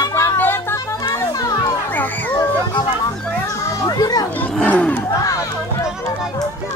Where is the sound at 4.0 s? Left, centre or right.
Left.